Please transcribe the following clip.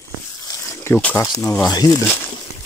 Que eu caço na varrida.